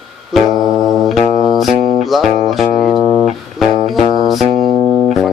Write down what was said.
La, La, Si, La, La, La, Si, La, La, Si.